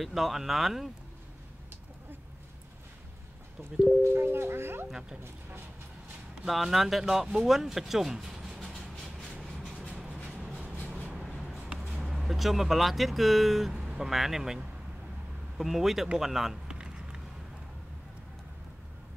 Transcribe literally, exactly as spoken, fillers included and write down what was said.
ដកអនន្តទុកវាទុកញ៉ាំទៅញ៉ាំដកអនន្តទៅដកបួនប្រជុំប្រជុំមកប្រឡោះទៀតគឺប្រហែលនេះមិញប្រាំមួយទៅបូកអនន្ត។